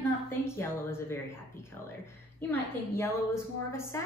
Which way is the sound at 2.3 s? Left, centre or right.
Centre.